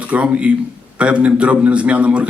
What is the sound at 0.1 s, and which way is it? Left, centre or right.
Speech, right.